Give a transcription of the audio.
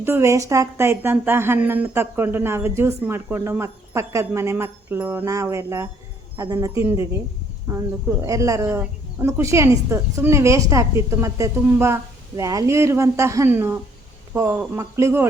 ಇದು ವೇಸ್ಟ್ ಆಗ್ತಾ ಇದ್ದಂಥ ಹಣ್ಣನ್ನು ತಕ್ಕೊಂಡು ನಾವು ಜ್ಯೂಸ್ ಮಾಡಿಕೊಂಡು ಪಕ್ಕದ ಮನೆ ಮಕ್ಕಳು ನಾವೆಲ್ಲ ಅದನ್ನು ತಿಂದ್ವಿ. ಒಂದು ಎಲ್ಲರೂ ಒಂದು ಖುಷಿ ಅನ್ನಿಸ್ತು. ಸುಮ್ಮನೆ ವೇಸ್ಟ್ ಆಗ್ತಿತ್ತು, ಮತ್ತು ತುಂಬ ವ್ಯಾಲ್ಯೂ ಇರುವಂಥ ಹಣ್ಣು, ಮಕ್ಕಳಿಗೂ.